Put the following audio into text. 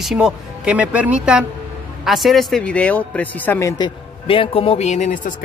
Que me permitan hacer este video precisamente. Vean cómo vienen estas.